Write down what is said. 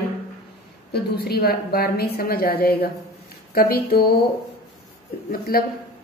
तो दूसरी बार में समझ आ जाएगा। कभी तो मतलब।